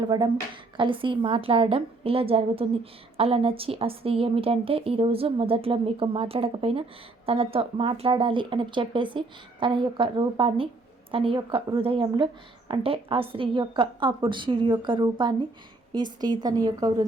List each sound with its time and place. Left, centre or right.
0.0 s a woman's voice: centre